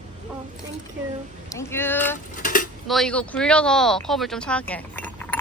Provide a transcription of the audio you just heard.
어, thank you. Thank you. 너 이거 굴려서 컵을 좀 차갑게.